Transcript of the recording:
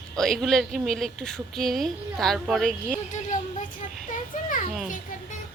এগুলো আর কি মেলে একটু শুকিয়ে নিই, তারপরে গিয়ে লম্বা ছাদটা আছে না, সেখানটা।